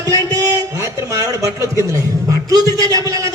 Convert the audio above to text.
ఏంటి? రాత్రి మా ఆవిడ బట్టలు ఉతికిందిలే. బట్టలు ఉతికితే దెబ్బలు ఎలా?